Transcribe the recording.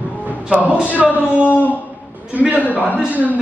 자, 혹시라도 준비 자세 만드시는데.